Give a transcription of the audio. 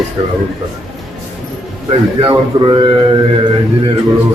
ಅಂತ ವಿದ್ಯಾವಂತರು, ಇಂಜಿನಿಯರ್ಗಳು.